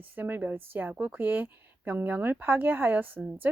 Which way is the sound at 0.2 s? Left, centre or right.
Right.